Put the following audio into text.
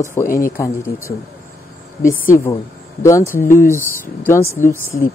For any candidate. Be civil. Don't lose sleep.